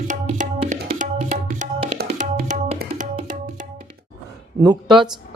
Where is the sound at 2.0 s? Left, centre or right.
Right.